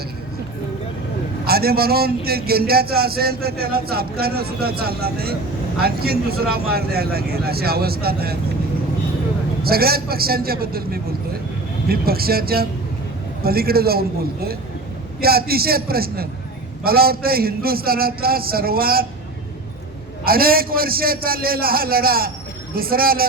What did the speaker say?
आणि म्हणून ते गेंड्याचं असेल तर त्याला चापकानं सुद्धा चालणार नाही, आणखीन दुसरा मार द्यायला लागेल, अशी अवस्था तयार झाली. सगळ्याच पक्षांच्या बद्दल मी बोलतोय, मी पक्षाच्या पलीकडे जाऊन बोलतोय की अतिशय प्रश्न, मला वाटतं हिंदुस्थानातला सर्वात अनेक वर्षे चाललेला हा लढा, दुसरा लढा.